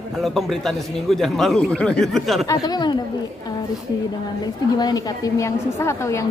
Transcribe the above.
Kalau pemberitaannya seminggu jangan malu gitu. Tapi menghadapi Rizky dengan Lesti gimana nih Kak, tim yang susah atau yang